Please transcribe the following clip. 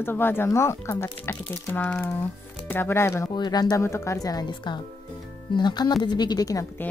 バージョンの缶バッジ開けていきます。ラブライブのこういうランダムとかあるじゃないですか。なかなか地引きできなくて。